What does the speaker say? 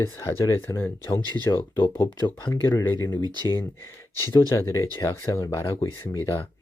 4절에서는 정치적 또 법적 판결을 내리는 위치인 지도자들의 죄악상을 말하고 있습니다.